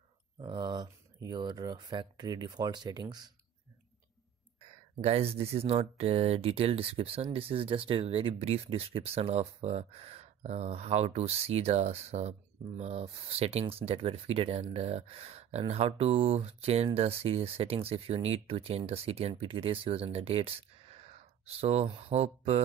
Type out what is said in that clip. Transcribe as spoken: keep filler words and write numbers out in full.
uh, your factory default settings. Guys, this is not a detailed description, this is just a very brief description of, uh, uh, how to see the uh, uh, settings that were feeded, and, uh, and how to change the settings if you need to change the C T and P T ratios and the dates. So hope uh,